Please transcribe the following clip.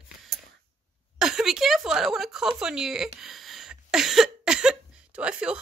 Be careful, I don't want to cough on you. Do I feel